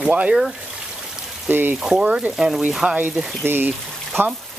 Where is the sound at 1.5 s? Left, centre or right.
Right.